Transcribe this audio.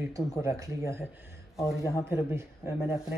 तो उनको रख लिया है। और यहाँ फिर अभी मैंने अपने।